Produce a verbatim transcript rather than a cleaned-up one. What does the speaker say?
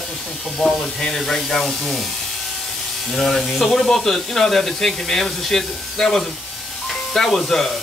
From Kabbalah handed right down to him. You know what I mean? So what about the, you know how they have the Ten Commandments and shit? That wasn't, that was uh.